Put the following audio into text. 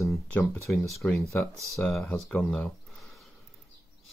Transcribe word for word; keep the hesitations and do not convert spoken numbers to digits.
And jump between the screens. That's uh, has gone now.